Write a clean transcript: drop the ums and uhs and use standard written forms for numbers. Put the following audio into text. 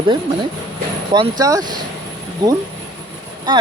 মানে 50 গুণ।